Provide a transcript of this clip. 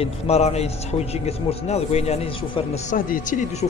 Merra i tetteḥwiǧi tmurt-nneɣ deg wayen yeɛnan isufar n ṣṣehd, yettili-d usufar.